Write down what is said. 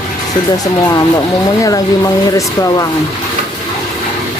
Sudah semua. Mbak Mumunya lagi mengiris bawang.